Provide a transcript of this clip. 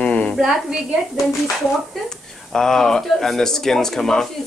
Black we get when we soaked. Oh, and the skins come off?